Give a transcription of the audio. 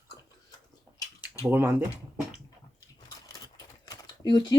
먹을만한데? 이거.